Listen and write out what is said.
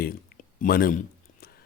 మనం.